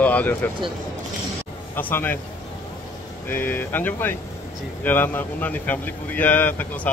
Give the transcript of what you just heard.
آ جاؤ پھر۔ اساں نے انجم بھائی جی۔ جیڑا نا انہاں نی فیملی پوری ہے، تکو۔